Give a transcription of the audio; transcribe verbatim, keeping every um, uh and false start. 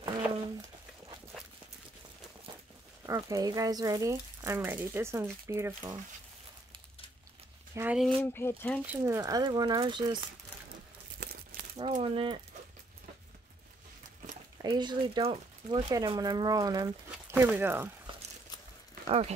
Um, okay, you guys ready? I'm ready. This one's beautiful. Yeah, I didn't even pay attention to the other one. I was just rolling it. I usually don't look at them when I'm rolling them. Here we go. Okay.